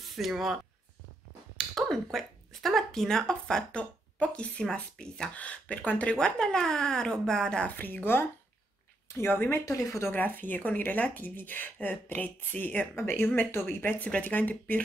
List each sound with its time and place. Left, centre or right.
0.0 s speech: centre
1.8 s speech: centre
7.7 s speech: left
9.7 s speech: left
10.1 s speech: left
12.9 s speech: left